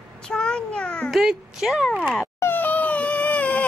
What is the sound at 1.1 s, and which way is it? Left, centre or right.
Speech, centre.